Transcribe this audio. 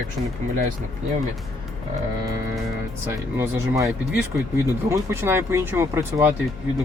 Якщо не помиляюсь, на пневмі. Цей, воно зажимає підвіску, відповідно, двигун починає по-іншому працювати, відповідно.